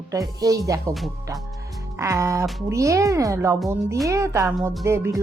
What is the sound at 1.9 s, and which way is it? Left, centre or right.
Speech, centre.